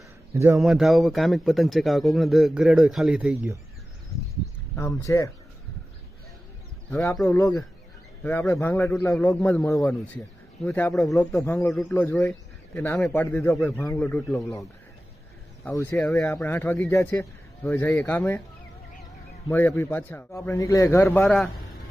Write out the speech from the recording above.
જો અમારા ધાબા પર કામિક પતંગ ચકાવે, કોકનો ગ્રેડો ખાલી થઈ ગયો. આમ છે. હવે આપણો વ્લોગ, હવે આપણે ભાંગલા તૂટલા વ્લોગમાં જ મળવાનું છે. હું આપણો વ્લોગ તો ભાંગલો તૂટલો જ હોય, તે નામે પાડી દીધો આપણે ભાંગલો તૂટલો વ્લોગ. આવું છે. હવે આપણે 8 વાગી ગયા છે, હવે જઈએ કામે, મળીએ આપણી પાછા. આપણે નીકળીએ ઘર બહાર.